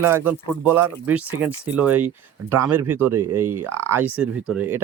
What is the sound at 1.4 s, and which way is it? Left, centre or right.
Speech, centre.